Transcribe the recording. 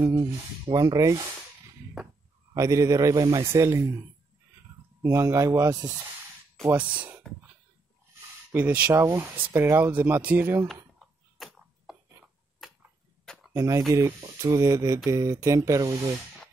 One rake, I did the rake by myself, and one guy was with the shovel, spread out the material, and I did it to the temper with the.